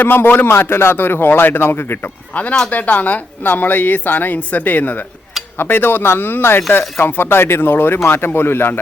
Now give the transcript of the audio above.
mm പോലും മാറ്റമില്ലാത്ത ഒരു ഹോളായിട്ട് നമുക്ക് കിട്ടും. അതിനകത്തായിട്ടാണ് നമ്മൾ ഈ സാധനം ഇൻസെർട്ട് ചെയ്യുന്നത്. അപ്പോൾ ഇത് നന്നായിട്ട് കംഫർട്ടായിട്ടിരുന്നോളൂ, ഒരു മാറ്റം പോലും ഇല്ലാണ്ട്.